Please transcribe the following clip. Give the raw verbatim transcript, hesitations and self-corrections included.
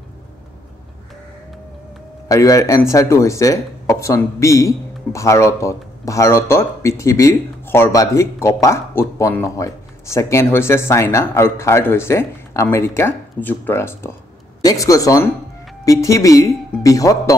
আৰু ইয়াৰ এনচাৰটো হৈছে option B, ভাৰতত। ভাৰতত পৃথিৱীৰ সৰ্বাধিক কপাহ উৎপন্ন হয়। ছেকেণ্ড হৈছে চাইনা আৰু থাৰ্ড হৈছে আমেৰিকা যুক্তৰাষ্ট্ৰ। নেক্সট কুৱেশ্যন, পৃথিৱীৰ বৃহত্তম।